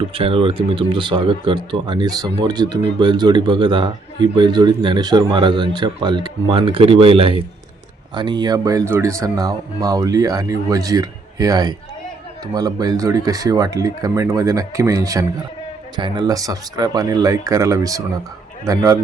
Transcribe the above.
YouTube चॅनलवरती मी तुमचं स्वागत करतो आणि समोर जी तुम्ही बैलजोडी बघत आहात, ही बैलजोडी ज्ञानेश्वर महाराजांच्या पालखी मानकरी बैल आहेत आणि या बैलजोडीचं नाव माऊली आणि वजीर हे आहे. तुम्हाला बैलजोडी कशी वाटली, कमेंटमध्ये नक्की मेन्शन करा. चॅनलला सबस्क्राईब आणि लाईक करायला विसरू नका. धन्यवाद.